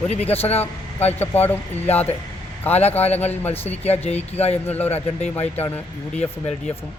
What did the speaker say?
ഒരു വികസന കാഴ്ചപ്പാടും ഇല്ലാതെ കാലാകാലങ്ങളിൽ മത്സരിക്കുക, ജയിക്കുക എന്നുള്ള ഒരു അജണ്ടയുമായിട്ടാണ് UDFും LDFും.